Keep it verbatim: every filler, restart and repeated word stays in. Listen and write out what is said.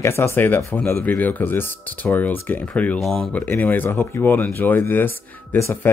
I guess I'll save that for another video because this tutorial is getting pretty long. But anyways, I hope you all enjoyed this. This effect.